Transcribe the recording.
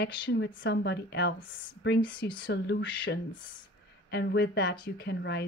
Connection with somebody else brings you solutions, and with that you can rise.